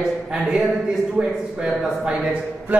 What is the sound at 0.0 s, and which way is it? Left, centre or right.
A man's voice, centre.